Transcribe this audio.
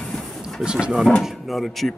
This is not a cheap